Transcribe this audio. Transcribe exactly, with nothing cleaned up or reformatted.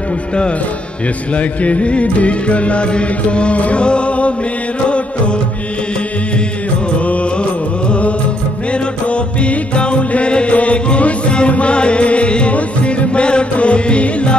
पुस्ता यसलाई केही दिक्क लागेको। यो मेरो टोपी हो, मेरो टोपी गाउँले शिरमाथि, मेरो टोपी।